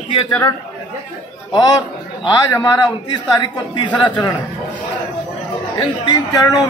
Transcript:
द्वितीय चरण और आज हमारा 29 तारीख को तीसरा चरण है। इन तीन चरणों।